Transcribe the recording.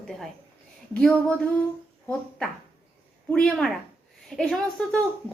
হয়। গৃহবধূ হত্যা, পুড়িয়ে মারা, এই সমস্ত তো।